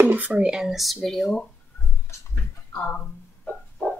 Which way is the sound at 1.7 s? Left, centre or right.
Left.